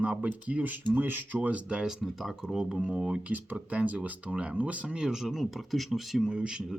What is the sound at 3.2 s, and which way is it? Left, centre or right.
Speech, right.